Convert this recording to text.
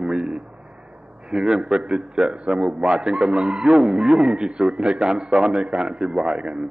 มี เรื่องปฏิจจสมุปบาทจึงกำลังยุ่งยุ่งที่สุดในการสอนในการอธิบายกัน